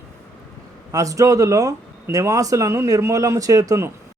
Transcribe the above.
అష్డోదులో నివాసులను నిర్మూలము చేతును.